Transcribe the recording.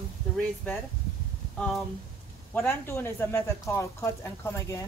The raised bed. What I'm doing is a method called cut and come again.